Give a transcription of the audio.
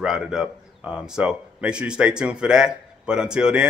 Routed up. So make sure you stay tuned for that. But until then,